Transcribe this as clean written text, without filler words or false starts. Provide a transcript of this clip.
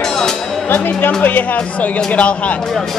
Let me dump what you have so you'll get all hot.